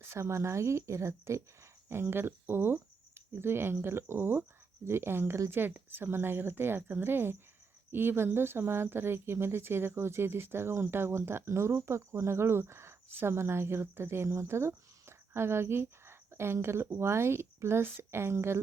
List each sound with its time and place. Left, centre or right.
0.0 s a woman's voice: right